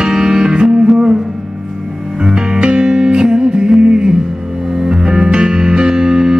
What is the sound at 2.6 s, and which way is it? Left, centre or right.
Music, centre.